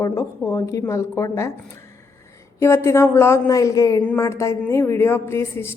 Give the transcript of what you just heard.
ಹೋಗಿ ಮಲ್ಕೊಂಡೆ. ಇವತ್ತಿನ ವ್ಲಾಗ್ನ ಇಲ್ಲಿಗೆ ಎಂಡ್ ಮಾಡ್ತಾಯಿದ್ದೀನಿ. ವಿಡಿಯೋ ಪ್ಲೀಸ್ ಇಷ್ಟ.